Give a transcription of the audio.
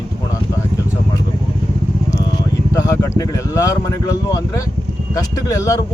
ನಿಂತ್ಕೊಳ್ಳೋ ಅಂತಹ ಕೆಲಸ ಮಾಡಬೇಕು. ಇಂತಹ ಘಟನೆಗಳು ಎಲ್ಲರ ಮನೆಗಳಲ್ಲೂ, ಅಂದರೆ ಕಷ್ಟಗಳೆಲ್ಲರಿಗೂ.